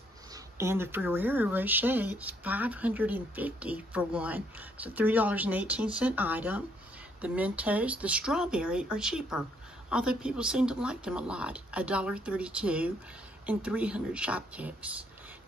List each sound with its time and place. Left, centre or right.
0.3 s speech: centre